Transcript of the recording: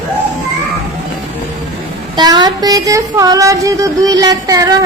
তা আমার পেজের ফলোয়ার যেহেতু 2,13,000।